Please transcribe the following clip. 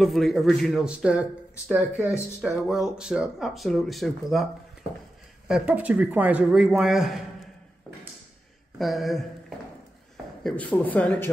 Lovely original staircase, stairwell, so absolutely super that. Property requires a rewire. It was full of furniture.